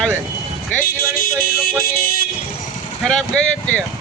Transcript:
આવે. ગઈ દિવાળી તો એ લોકોની ખરાબ ગઈ જ છે.